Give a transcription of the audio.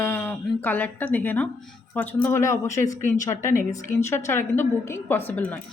কালারটা দেখে নাও। পছন্দ হলে অবশ্যই স্ক্রিনশটটা নেবে, স্ক্রিনশট ছাড়া কিন্তু বুকিং পসিবল নয়।